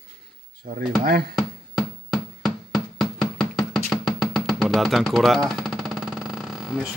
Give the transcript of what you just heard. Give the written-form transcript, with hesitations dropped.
Se arriva, eh. Guardate ancora. Ah, ho messo.